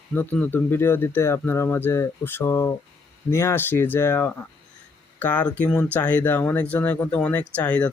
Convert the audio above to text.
নতুন নতুন ভিডিও দিতে আপনারা মাঝে উৎসাহ নিয়ে আসি যে কার কেমন চাহিদা। অনেকজনের কিন্তু অনেক চাহিদা।